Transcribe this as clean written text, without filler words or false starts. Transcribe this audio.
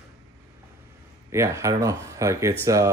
Yeah, I don't know. Like it's